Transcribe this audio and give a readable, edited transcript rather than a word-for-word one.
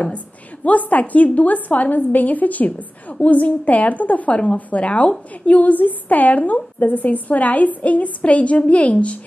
Vou citar aqui duas formas bem efetivas: o uso interno da fórmula floral e o uso externo das essências florais em spray de ambiente.